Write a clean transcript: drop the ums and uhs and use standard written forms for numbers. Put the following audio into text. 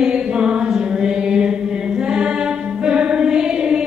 Lingerie, never made me.